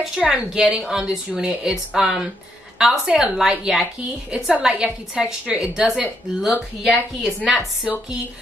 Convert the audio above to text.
Texture I'm getting on this unit, it's I'll say a light yaki. It's a light yaki texture. It doesn't look yaki. It's not silky.